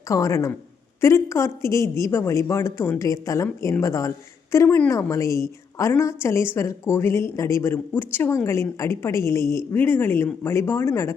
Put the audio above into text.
காரணம், திருக்கார்த்திகை தீப வழிபாடு தோன்றிய தலம் என்பதால் திருவண்ணாமலையை அருணாச்சலேஸ்வரர் கோவிலில் நடைபெறும் உற்சவங்களின் அடிப்படையிலேயே வீடுகளிலும் வழிபாடு.